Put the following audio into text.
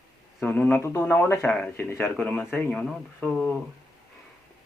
So, nung natutunan ko na siya, sinishare ko naman sa inyo, no? So,